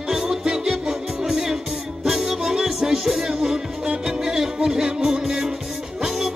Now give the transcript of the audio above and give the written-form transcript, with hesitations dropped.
Αούτε 'κ' επονούνε, τ' ακόπον σ' χέρ' εμουν να μ' επολεμούνε. Τ' ακόπον